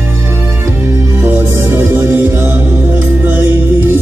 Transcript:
벗어버린 아담과의.